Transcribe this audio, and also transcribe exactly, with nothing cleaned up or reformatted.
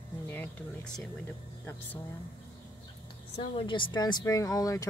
In there to mix it with the topsoil. So we're just transferring all our